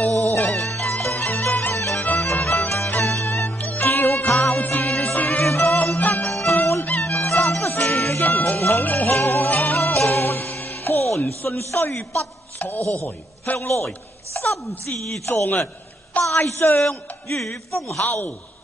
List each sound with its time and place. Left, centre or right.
0.0 s music: left
1.5 s music: left
4.4 s music: left
12.5 s stir: left
12.9 s a man's voice: left
14.3 s a sound: left
15.2 s a woman's voice: left
17.4 s speech: centre
18.0 s a man's voice: left